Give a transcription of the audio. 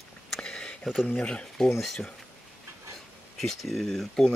И вот он у меня уже полностью